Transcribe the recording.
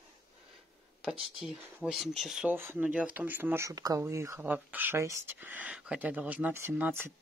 Почти 8 часов. Но дело в том, что маршрутка выехала в 6, хотя должна в 17.